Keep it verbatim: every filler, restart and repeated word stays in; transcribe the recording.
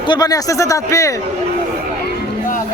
কোরবানি আসতেছে দাঁত পেয়ে।